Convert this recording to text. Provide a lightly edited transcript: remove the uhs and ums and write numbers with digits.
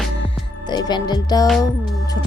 তো এই প্যান্ডেলটাও ছোট।